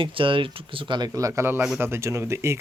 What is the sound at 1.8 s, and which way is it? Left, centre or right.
Speech, right.